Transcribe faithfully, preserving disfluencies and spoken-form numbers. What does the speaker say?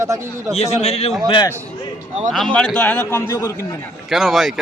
ইয়েসিন ভেরির অভ্যাস, আমবাড়ি দশ হাজার কম দিয়ে করে কিনবে না। কেন ভাই?